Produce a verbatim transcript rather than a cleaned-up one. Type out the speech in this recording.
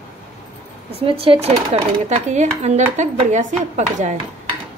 इसमें छेद छेद कर देंगे ताकि ये अंदर तक बढ़िया से पक जाए।